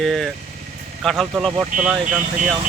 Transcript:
কাঁঠালতলা বটতলা এখান থেকে।